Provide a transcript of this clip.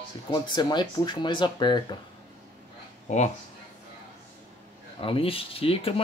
E quanto você mais puxa, mais aperta. Ó. A linha estica,